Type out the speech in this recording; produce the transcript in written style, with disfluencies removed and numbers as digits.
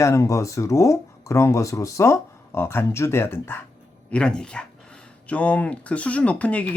것으로, 그런 것으로서 간주돼야 된다. 이런 얘기야. 좀 그 수준 높은 얘기.